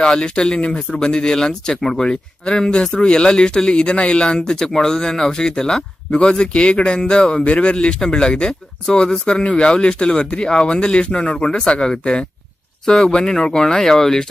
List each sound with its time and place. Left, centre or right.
0.0 s speech: centre